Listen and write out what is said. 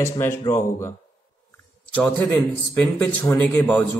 Test match draw होगा। चौथे दिन स्पिन पिच होने के बावजूद।